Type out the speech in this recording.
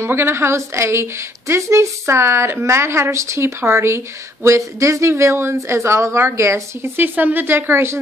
We're going to host a Disneyside Mad Hatter's Tea Party with Disney villains as all of our guests. You can see some of the decorations.